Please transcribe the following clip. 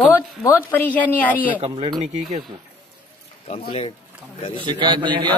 बहुत बहुत परेशानी आ रही है। कंप्लेंट नहीं की क्या इसमें? कंप्लेंट शिकायत नहीं किया।